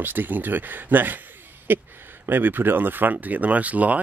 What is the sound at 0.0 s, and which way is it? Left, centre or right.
Speech, right.